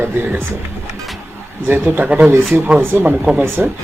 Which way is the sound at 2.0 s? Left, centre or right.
Right.